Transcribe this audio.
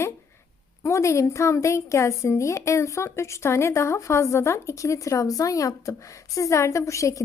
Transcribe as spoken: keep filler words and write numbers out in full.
Modelim tam denk gelsin diye en son üç tane daha fazladan ikili trabzan yaptım. Sizler de bu şekilde.